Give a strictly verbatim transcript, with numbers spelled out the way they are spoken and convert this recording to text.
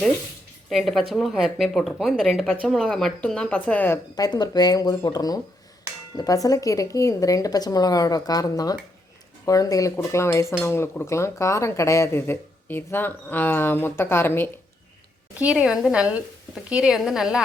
ரெண்டு பச்சை மிளகாய் எப்பவுமே போட்டிருப்போம். இந்த ரெண்டு பச்சை மிளகாய் மட்டும்தான் பச பயத்தம்பருப்பு வேகும்போது போட்டுறணும். இந்த பசலைக்கீரைக்கு இந்த ரெண்டு பச்சை மிளகாயோட காரம் தான். குழந்தைகளுக்கு கொடுக்கலாம், வயசானவங்களுக்கு கொடுக்கலாம். காரம் கிடையாது இது. இதுதான் மொத்த காரமே. கீரை வந்து நல் இப்போ கீரையை வந்து நல்லா.